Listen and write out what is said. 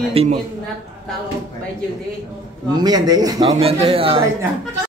ទីមុន មានទេ។ អត់មានទេ។